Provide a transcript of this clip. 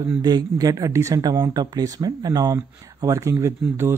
They get a decent amount of placement and working with those.